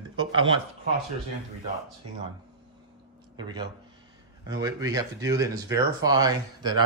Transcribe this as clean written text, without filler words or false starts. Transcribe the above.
Oh, I want crosshairs and three dots. Hang on. There we go. And then what we have to do then is verify that